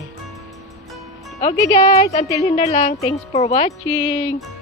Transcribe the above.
Okay guys, until here na lang. Thanks for watching.